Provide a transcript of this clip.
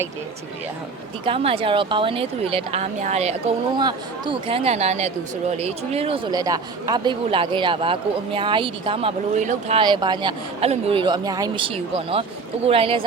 က်တယ်ချူလေးကဟုတ်ဒီကားမှာကျတော့ပါဝင်တဲ့သူတွေလည်းတအားများတယ်အကုန်လုံးကသူ့အခန်းကဏ္ဍနဲ့သူဆိုတော့လေချူလေးတို့ဆိုလဲဒါအားပေးဖို့လာခဲ့တာပါကိုအများကြီးဒီကားမှာဘလို့တွေလှုပ်ထားတယ်ဘာညာအဲ့လိုမျိုးတွေတော့အများကြီးမရှိဘူးပေါ့နော်ကိုကိုတိုင်းလည်း။